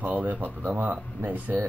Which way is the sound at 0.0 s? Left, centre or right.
Right.